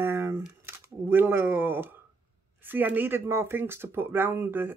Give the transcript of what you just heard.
Willow. See, I needed more things to put round the